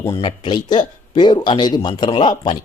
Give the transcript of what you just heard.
ఉన్నట్లయితే పేరు అనేది మంత్రంలా పని.